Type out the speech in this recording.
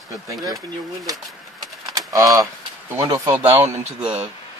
Good, thank you. What happened to your window? The window fell down into the